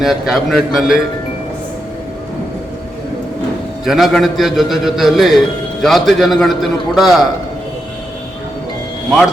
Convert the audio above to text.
ಕ್ಯಾಬಿನೆಟ್ನಲ್ಲಿ ಜನಗಣತಿಯ ಜೊತೆ ಜೊತೆಯಲ್ಲಿ ಜಾತಿ ಜನಗಣತಿನೂ ಕೂಡ.